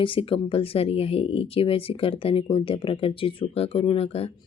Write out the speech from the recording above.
Compulsory आहे. eKYC करताना कोणत्या प्रकारची चुका करू नका.